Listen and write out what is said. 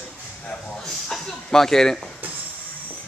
Come on, Caden.